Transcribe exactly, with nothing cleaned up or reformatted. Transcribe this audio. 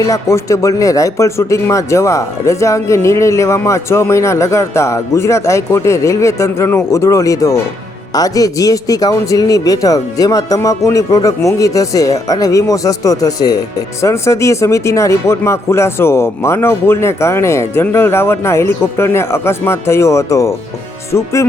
મહિલા કોન્સ્ટેબલને રાઇફલ શૂટિંગમાં જવા રજા અંગે નિર્ણય લેવામાં છ મહિના લગાડતા ગુજરાત હાઈકોર્ટે રેલવે તંત્રનો ઉધડો લીધો. આજે જીએસટી કાઉન્સિલની બેઠક, જેમાં તમાકુની પ્રોડક્ટ મોંઘી થશે અને વીમો સસ્તો થશે. સંસદીય સમિતિના રિપોર્ટમાં ખુલાસો, માનવ ભૂલને કારણે જનરલ રાવતના હેલિકોપ્ટરને અકસ્માત થયો હતો. સુપ્રીમ.